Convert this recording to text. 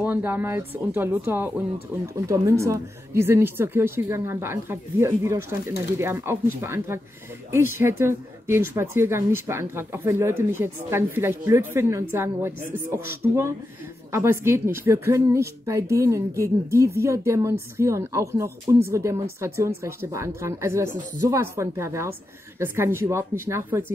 Damals unter Luther und unter Münzer, die sind nicht zur Kirche gegangen, haben beantragt. Wir im Widerstand in der DDR haben auch nicht beantragt. Ich hätte den Spaziergang nicht beantragt, auch wenn Leute mich jetzt dann vielleicht blöd finden und sagen, oh, das ist auch stur. Aber es geht nicht. Wir können nicht bei denen, gegen die wir demonstrieren, auch noch unsere Demonstrationsrechte beantragen. Also das ist sowas von pervers. Das kann ich überhaupt nicht nachvollziehen.